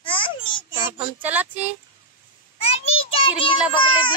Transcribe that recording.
तो अब हम चलत ही, फिर मिलब अगले।